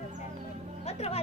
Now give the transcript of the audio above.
Otro.